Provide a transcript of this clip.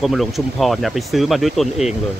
กรมหลวงชุมพรเนี่ยไปซื้อมาด้วยตนเองเลย